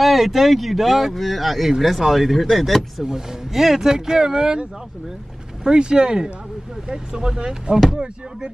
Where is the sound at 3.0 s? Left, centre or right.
Centre.